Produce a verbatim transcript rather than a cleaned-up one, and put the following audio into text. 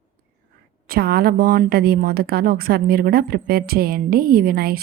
చాలా బాగుంటుంది ఈ మోదకాలు. ఒకసారి మీరు కూడా ప్రిపేర్ చేయండి ఈ వినాయక.